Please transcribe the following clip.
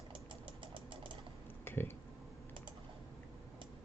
Okay.